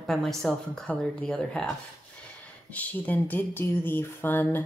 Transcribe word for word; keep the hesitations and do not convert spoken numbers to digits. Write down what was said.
By myself and colored the other half. She then did do the fun.